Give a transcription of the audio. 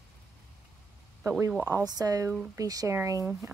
But we will also be sharing